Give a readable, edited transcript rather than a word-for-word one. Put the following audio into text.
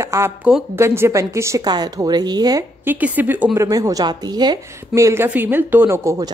आपको गंजेपन की शिकायत हो रही है, ये किसी भी उम्र में हो जाती है, मेल या फीमेल दोनों को हो जाती है।